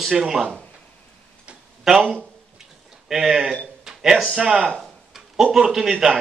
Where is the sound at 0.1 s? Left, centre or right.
Centre.